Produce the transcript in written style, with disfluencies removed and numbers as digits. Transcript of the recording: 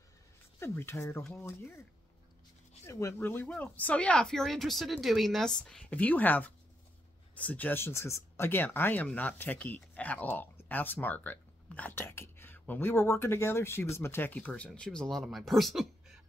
I've been retired a whole year. It went really well. So yeah, if you're interested in doing this, if you have suggestions, because again, I am not techie at all. Ask Margaret. Not techie. When we were working together, she was my techie person. She was a lot of my person.